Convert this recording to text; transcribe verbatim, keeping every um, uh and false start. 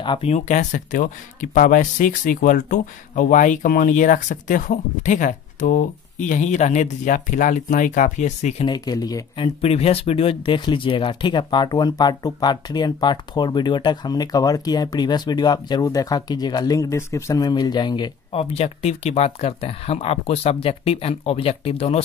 आप यूँ कह सकते हो कि pi by six equal to y का मान ये रख सकते हो, ठीक है। तो यहीं रहने दीजिए आप, फिलहाल इतना ही काफ़ी है सीखने के लिए। And previous video देख लीजिएगा, ठीक है, part one, part two, part three and part four video तक हमने कवर किया है। प्रीवियस वीडियो आप जरूर देखा कीजिएगा, लिंक डिस्क्रिप्शन में मिल जाएंगे। ऑब्जेक्टिव की बात करते हैं, हम आपको subjective and objective दोनों।